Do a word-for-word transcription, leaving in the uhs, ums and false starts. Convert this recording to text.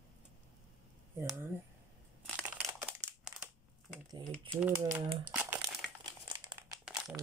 Yan. Ito yung itsura.